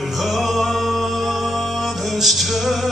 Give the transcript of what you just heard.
Others turn.